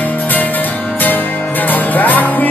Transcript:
Now I'm back with.